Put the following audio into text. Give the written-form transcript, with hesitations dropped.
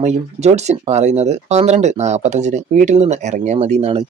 അമ്മയും ജ്യോത്സ്യൻ പറയുന്നത് 12:45 വീട്ടിൽ നിന്ന് ഇറങ്ങിയാൽ മതി എന്നാണ്.